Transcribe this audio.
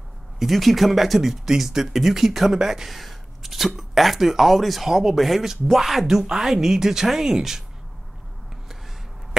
If you keep coming back to these, if you keep coming back to, after all these horrible behaviors, why do I need to change?